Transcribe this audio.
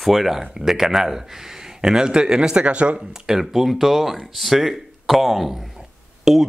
Fuera de canal. En este caso, el punto Sikong.